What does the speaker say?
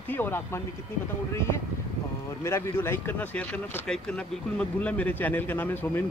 थी और आसमान में कितनी पतंग उड़ रही है। और मेरा वीडियो लाइक करना, शेयर करना, सब्सक्राइब करना बिल्कुल मत भूलना। मेरे चैनल का नाम है सोमेन।